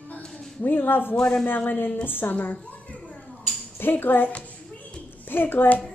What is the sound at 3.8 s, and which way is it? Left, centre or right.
A woman's voice, left.